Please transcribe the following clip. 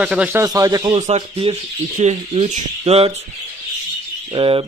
Arkadaşlar sayacak olursak 1, 2, 3, 4,